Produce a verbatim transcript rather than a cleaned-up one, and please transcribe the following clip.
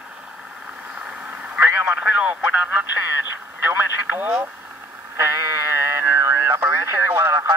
Venga, Marcelo, buenas noches. Yo me sitúo en la provincia de Guadalajara.